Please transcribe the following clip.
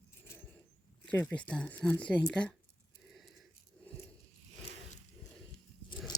చూపిస్తాను ఫ్రెండ్స్. ఇంకా.